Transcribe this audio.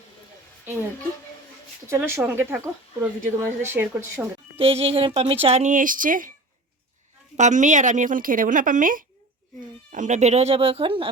এই আর কি। তো চলো সঙ্গে থাকো, পুরো ভিডিও তোমাদের সাথে শেয়ার করছি সঙ্গে। তো এই যে এখানে পাম্মি চা নিয়ে এসছে, পাম্মি আর আমি এখন খেয়ে নেবো না পাম্মি? আমরা বেরোয় যাবো এখন।